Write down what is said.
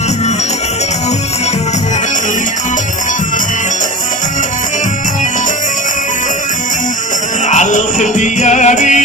عالختياري.